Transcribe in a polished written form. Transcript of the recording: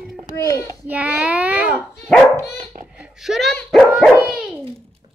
Three. Yeah. Shut up, Tommy.